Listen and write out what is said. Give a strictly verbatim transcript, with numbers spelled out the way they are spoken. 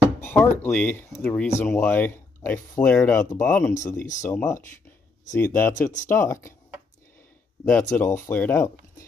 partly the reason why I flared out the bottoms of these so much. See, that's it stock. That's it all flared out.